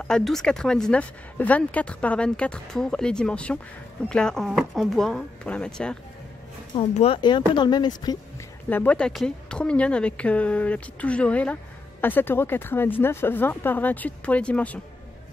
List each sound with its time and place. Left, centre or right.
0.0 s speech: centre
6.7 s speech: left
8.6 s speech: centre